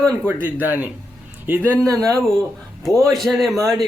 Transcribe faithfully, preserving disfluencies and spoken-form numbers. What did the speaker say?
ಕೊಟ್ಟಿದ್ದಾನೆ. ಇದನ್ನು ನಾವು ಪೋಷಣೆ ಮಾಡಿ.